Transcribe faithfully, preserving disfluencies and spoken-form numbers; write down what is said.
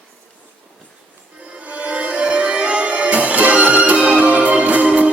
(no speech)